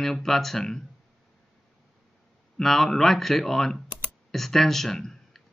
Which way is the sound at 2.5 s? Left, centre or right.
Centre.